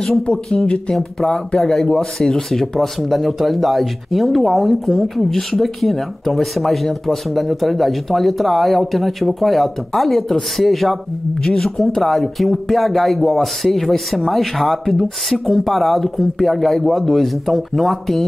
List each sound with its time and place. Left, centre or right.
0.9 s speech: centre